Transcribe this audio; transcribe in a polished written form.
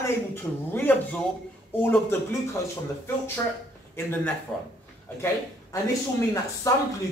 Unable to reabsorb all of the glucose from the filtrate in the nephron, okay? And this will mean that some